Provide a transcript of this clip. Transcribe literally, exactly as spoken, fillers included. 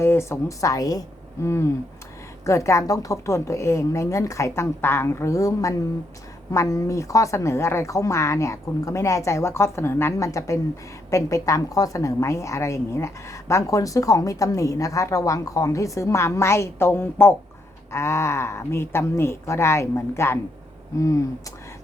สงสัย อืม เกิดการต้องทบทวนตัวเองในเงื่อนไขต่างๆ หรือมันมันมีข้อเสนออะไรเข้ามาเนี่ย คุณก็ไม่แน่ใจว่าข้อเสนอนั้นมันจะเป็นเป็นไปตามข้อเสนอไหมอะไรอย่างนี้เนี่ยบางคนซื้อของมีตำหนินะคะ ระวังของที่ซื้อมาไม่ตรงปก อ่า มีตำหนิก็ได้เหมือนกัน อืม